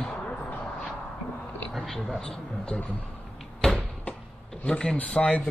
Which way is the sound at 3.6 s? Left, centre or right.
Centre.